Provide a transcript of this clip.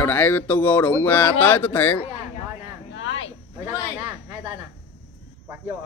Đại Togo đụng tới Tích Thiện. Rồi nè. Rồi sao nè, hai tay nè. Quạt vô.